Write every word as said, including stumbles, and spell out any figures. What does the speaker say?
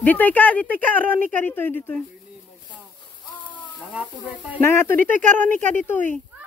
Dito ka, dito ka, Ronica, dito, dito. Nangato dito ka, Ronica, dito eh.